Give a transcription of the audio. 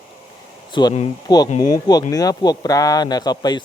ส่วนพวกหมูพวกเนื้อพวกปลานะครับไป